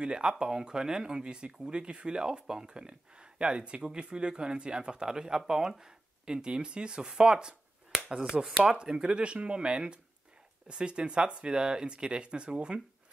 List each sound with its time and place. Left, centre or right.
0.0 s speech: right
8.2 s speech: centre
8.8 s speech: right